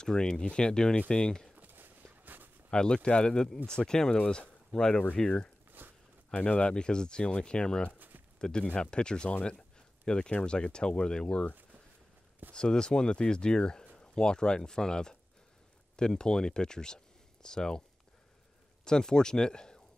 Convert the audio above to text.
Green. You can't do anything. I looked at it. It's the camera that was right over here. I know that because it's the only camera that didn't have pictures on it. The other cameras, I could tell where they were. So this one that these deer walked right in front of didn't pull any pictures. So it's unfortunate.